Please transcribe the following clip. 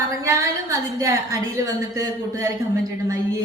പറഞ്ഞാലും അതിന്റെ അടിയിൽ വന്നിട്ട് കൂട്ടുകാർ കമന്റ് ഇടും, അയ്യേ.